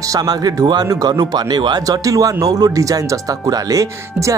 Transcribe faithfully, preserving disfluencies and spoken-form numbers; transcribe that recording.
सामग्री ढुवानी गर्नुपर्ने वा जटिल वा नौलो डिजाइन जस्ता कुराले।